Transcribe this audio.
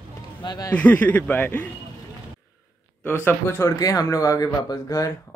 Bye bye. Bye. तो सबको छोड़ के हम लोग आ गए वापस घर।